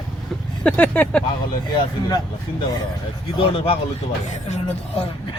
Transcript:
পাগল কে আছে নি? চিন্তা করো, কি ধরনের পাগল হইতে পারে? আসলে তো।